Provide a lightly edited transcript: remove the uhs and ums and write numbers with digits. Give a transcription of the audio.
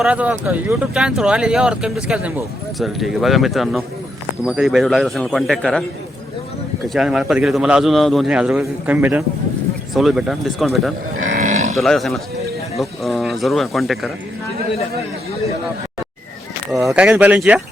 YouTube channel through आले, यावर कमी जास्त केलं नाही भाऊ. चल ठीक आहे. बघा मित्रांनो, तुम्हाला कधी बैल लागत असेल कॉन्टॅक्ट करा. कशा आणि मार्फत गेले तुम्हाला अजून 2-3 हजार रुपये कमी भेटेल, सवलत भेटेल, डिस्काउंट भेटेल. तर लागत असेल लोक जरूर कॉन्टॅक्ट करा. काय काय बैलांची या?